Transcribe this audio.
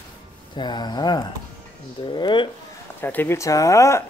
자, 여러분들, 자, 데빌차.